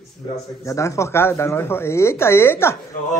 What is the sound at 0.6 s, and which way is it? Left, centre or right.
Speech, centre.